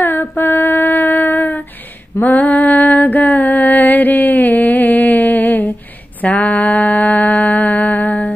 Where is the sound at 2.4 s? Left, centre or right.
Left.